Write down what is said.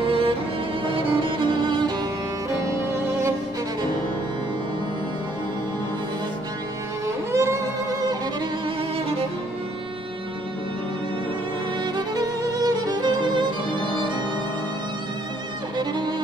(no speech)